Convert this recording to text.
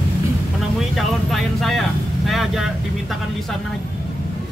Menemui calon klien saya. Saya aja dimintakan lisan.